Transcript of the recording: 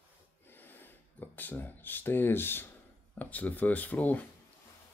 Got stairs up to the first floor.